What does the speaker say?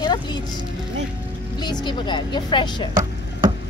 ना ब्लीच नहीं, ब्लीच के बगैर ये फ्रेश है।